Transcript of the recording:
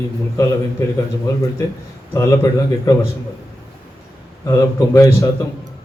ముల్కాల వెంపేలి కాంచి మొదలు పెడితే తాళ్ళపేట దాకా ఎక్కడ వర్షం పడలేదు. దాదాపు 95%